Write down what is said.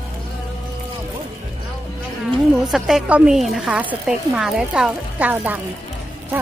หมูสเต็กก็มีนะคะ สเต็กมาแล้วเจ้าดัง